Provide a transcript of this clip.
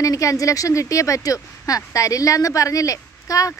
എനിക്ക് 5 ലക്ഷം കിട്ടിയേ പറ്റൂ. തരില്ല എന്ന് പറഞ്ഞില്ലേ?